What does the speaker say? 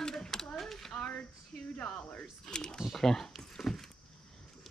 The clothes are $2 each. Okay.